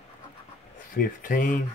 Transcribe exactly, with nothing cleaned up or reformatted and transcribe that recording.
fifteen.